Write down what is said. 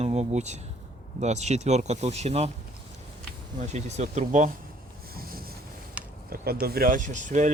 Мабуть, да, четверка товщина. Значить, ось труба. Така добряча швель.